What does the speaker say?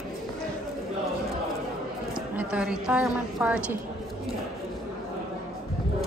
Это retirement party.